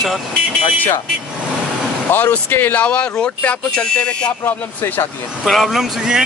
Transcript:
अच्छा, और उसके अलावा रोड पे आपको चलते हुए क्या प्रॉब्लम्स पेश आती हैं? प्रॉब्लम्स ये।